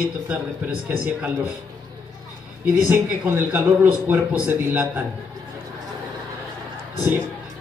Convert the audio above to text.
Tarde, pero es que hacía calor. Y dicen que con el calor los cuerpos se dilatan. ¿Sí?